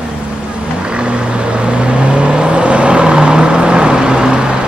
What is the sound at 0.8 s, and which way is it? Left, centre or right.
Vehicle, right.